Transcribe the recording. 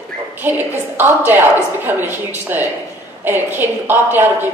Because opt-out is becoming a huge thing. And can you opt out of giving